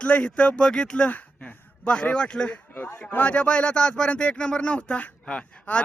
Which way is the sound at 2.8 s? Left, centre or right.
Left.